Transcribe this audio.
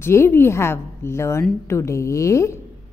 We have learned today.